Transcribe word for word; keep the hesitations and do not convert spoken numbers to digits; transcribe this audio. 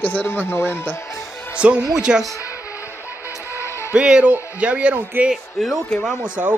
Que hacer unos noventa. Son muchas. Pero ya vieron que lo que vamos a